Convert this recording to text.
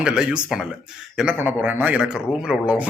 Use பண்ணல. என்ன பண்ண போறேன்னா, எனக்கு ரூமில் உள்ளவங்க.